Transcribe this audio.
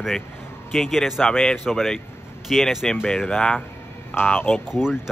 De quién quiere saber sobre quiénes en verdad ocultan.